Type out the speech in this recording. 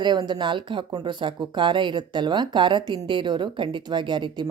ಒಂದು 4 ಹಾಕ್ಕೊಂಡ್ರು ಸಾಕು, ಖಾರ ಇರುತ್ತಲ್ವ. ಖಾರ ತಿಂದೇ ಇರೋರು ಖಂಡಿತವಾಗಿ ಆ ರೀತಿ.